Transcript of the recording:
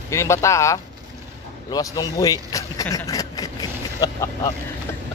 Kining bata ah. Luwas nung buhi.